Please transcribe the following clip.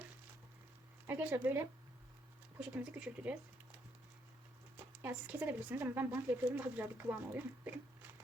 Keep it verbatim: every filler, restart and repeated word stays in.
Arkadaşlar, böyle poşetimizi küçülteceğiz. Yani siz kesebilirsiniz ama ben bantla yapıyorum, daha güzel bir kıvam oluyor. Bakın.